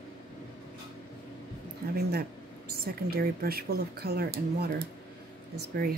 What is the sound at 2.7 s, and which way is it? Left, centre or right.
Speech, right.